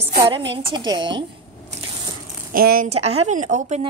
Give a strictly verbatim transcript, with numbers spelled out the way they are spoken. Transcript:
Just got them in today, and I haven't opened them.